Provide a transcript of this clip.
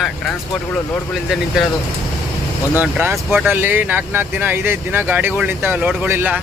ಟ್ರಾನ್ಸ್ಪೋರ್ಟ್ಗಳು ಲೋಡ್ಗಳಿಲ್ಲದೆ ನಿಂತಿರೋದು. ಒಂದೊಂದು ಟ್ರಾನ್ಸ್ಪೋರ್ಟಲ್ಲಿ 4-4 ದಿನ, 5-5 ದಿನ ಗಾಡಿಗಳು ನಿಂತವೆ, ಲೋಡ್ಗಳಿಲ್ಲ.